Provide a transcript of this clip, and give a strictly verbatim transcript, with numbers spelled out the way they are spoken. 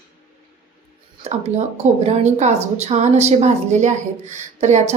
आपलं खोबरं आणि काजू छान असे भाजलेले आहेत. तर याच्या.